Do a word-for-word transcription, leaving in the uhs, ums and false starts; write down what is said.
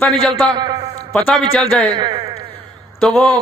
नहीं चलता, पता भी चल जाए तो वो।